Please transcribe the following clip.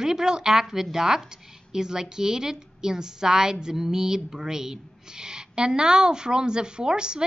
Cerebral aqueduct is located inside the midbrain. And now from the fourth